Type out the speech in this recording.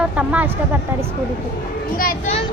ಅವ್ರ ತಮ್ಮ ಅಷ್ಟೇ ಬರ್ತಾರೆ ಸ್ಕೂಲಿಗೆ.